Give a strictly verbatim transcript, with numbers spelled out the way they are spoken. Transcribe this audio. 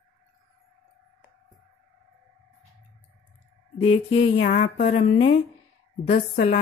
देखिए यहाँ पर हमने दस सिलाई।